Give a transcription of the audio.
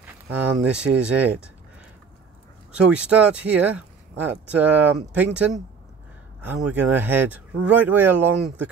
And this is it. So we start here at Paignton, and we're going to head right away along the